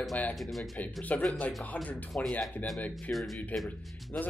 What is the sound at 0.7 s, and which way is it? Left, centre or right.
Speech, left.